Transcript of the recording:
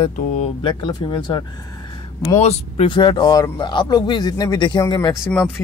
तो black colour females are most preferred. और आप लोग भी जितने भी देखे होंगे मैक्सिमम।